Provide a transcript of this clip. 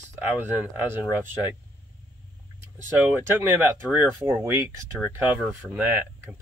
I was in rough shape. So it took me about 3 or 4 weeks to recover from that.